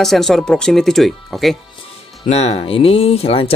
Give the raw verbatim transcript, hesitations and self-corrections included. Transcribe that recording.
Sensor proximity cuy. Oke. Nah, ini lancar.